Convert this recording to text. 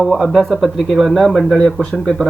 ಅಭ್ಯಾಸ ಪತ್ರಿಕೆಗಳನ್ನು, ಮಂಡಳಿಯ ಕ್ವಶನ್ ಪೇಪರ್.